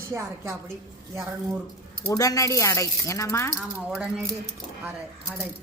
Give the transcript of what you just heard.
அரைக்காப்படி 200. உடனடி அடை என்னம்மா? ஆமாம், உடனடி அடை.